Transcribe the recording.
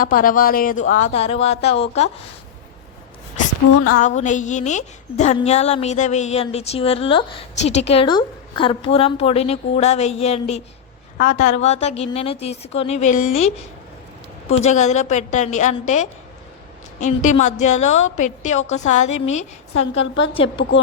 పర్వాలేదు. ఆ తర్వాత ఒక స్పూన్ ఆవు నెయ్యిని ధనియాల మీద వేయండి. చివరిలో చిటికెడు కర్పూరం పొడిని కూడా వేయండి. ఆ తర్వాత గిన్నెను తీసుకొని వెళ్ళి పూజ గదిలో పెట్టండి. అంటే ఇంటి మధ్యలో పెట్టి ఒకసారి మీ సంకల్పం చెప్పుకో.